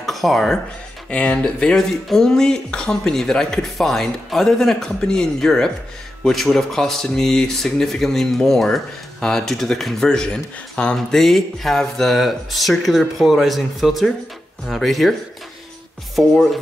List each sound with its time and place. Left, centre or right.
0.0 s speech: centre
1.1 s speech: centre